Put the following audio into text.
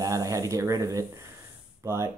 I had to get rid of it. But